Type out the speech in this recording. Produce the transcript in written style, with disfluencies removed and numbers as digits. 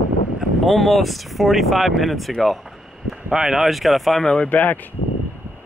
Almost 45 minutes ago. All right, now I just gotta find my way back.